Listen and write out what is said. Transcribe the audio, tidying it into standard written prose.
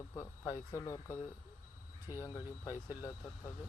ഇപ്പോൾ പൈസ ഉള്ളവർക്കത് ചെയ്യാൻ കഴിയും, പൈസ ഇല്ലാത്തവർക്കത്.